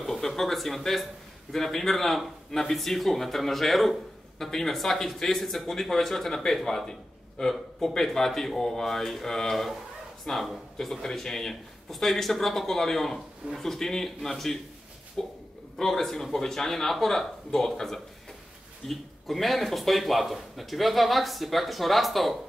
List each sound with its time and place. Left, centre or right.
0.0 s speech: centre